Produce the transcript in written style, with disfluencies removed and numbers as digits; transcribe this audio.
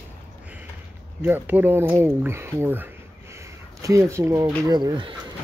Got put on hold or canceled altogether.